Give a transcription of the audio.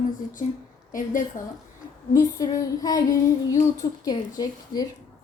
İçin evde kalın. Bir sürü her gün YouTube gelecektir.